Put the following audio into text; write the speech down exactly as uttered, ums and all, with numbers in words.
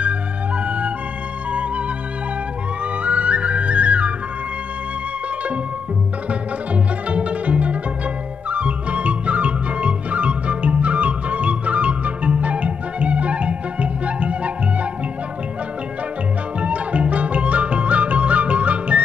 (no speech)